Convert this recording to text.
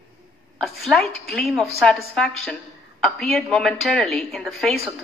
A slight gleam of satisfaction appeared momentarily in the face of the